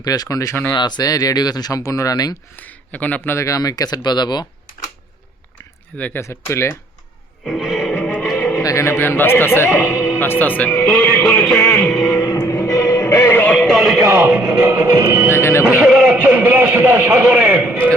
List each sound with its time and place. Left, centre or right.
0.0 s speech: left
0.7 s speech: left
2.6 s speech: left
3.2 s speech: left
6.1 s speech: left
7.4 s music: centre
8.4 s music: left
8.6 s a man's voice: left
10.7 s music: centre
12.3 s music: left
13.5 s a man's voice: centre
15.3 s speech: left
15.7 s a man's voice: centre